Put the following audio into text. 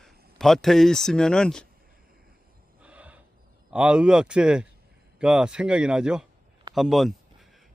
밭에 있으면은 의학새가 생각이 나죠. 한번.